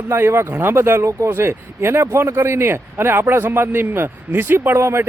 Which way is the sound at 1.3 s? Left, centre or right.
Right.